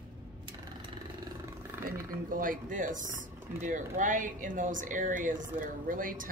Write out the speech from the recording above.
Then you can go like this and do it right in those areas that are really